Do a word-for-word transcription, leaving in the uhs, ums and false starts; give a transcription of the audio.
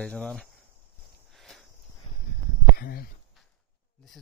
रहेछ तर।